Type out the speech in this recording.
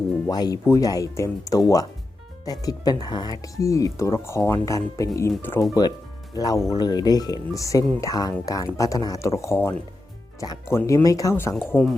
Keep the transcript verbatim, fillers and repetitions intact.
วัยผู้ใหญ่เต็มตัว แต่ติดปัญหาที่ตัวละครดันเป็น introvert เราเลยได้เห็นเส้นทางการพัฒนาตัวละคร จากคนที่ไม่เข้าสังคม